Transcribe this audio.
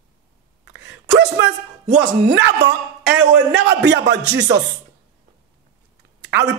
Christmas was never and will never be about Jesus. I